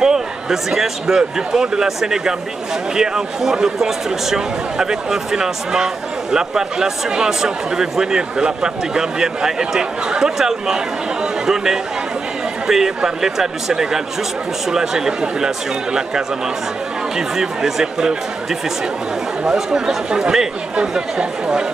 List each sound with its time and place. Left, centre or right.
0.0 s a man's voice: centre
17.4 s speech: centre
19.4 s speech: centre